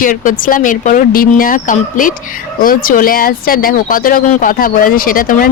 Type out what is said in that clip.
Share করছিলাম। এরপরও ডিম নেওয়া কমপ্লিট, ও চলে আসছে। আর দেখো কত রকম কথা বলেছে, সেটা তোমরা।